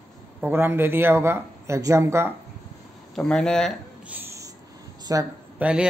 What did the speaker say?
Programme दे दिया होगा exam का। तो मैंने पहली।